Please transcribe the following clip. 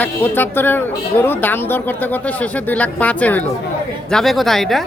1,75-এর গরু দাম দর করতে করতে শেষে 2 লাখ 5-এ হইল। যাবে কোথায় এটা?